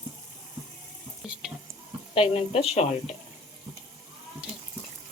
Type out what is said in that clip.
తగినంత సాల్ట్.